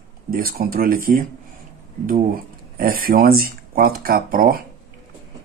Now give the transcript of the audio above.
Desse controle aqui do F11 4K Pro.